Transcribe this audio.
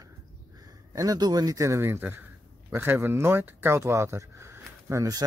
En dat doen we niet in de winter. We geven nooit koud water. Nou, nu zijn